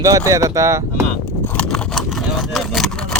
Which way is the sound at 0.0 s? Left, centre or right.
Right.